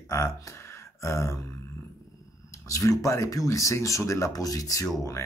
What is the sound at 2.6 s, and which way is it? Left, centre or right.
Speech, left.